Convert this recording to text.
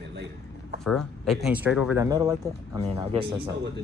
Later. For real? They paint straight over that metal like that? I mean, I guess that's like.